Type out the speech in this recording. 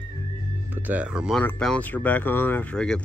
Put that harmonic balancer back on after I get